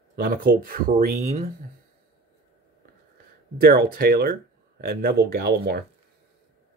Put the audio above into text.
Lamicole Preen, Daryl Taylor, and Neville Gallimore.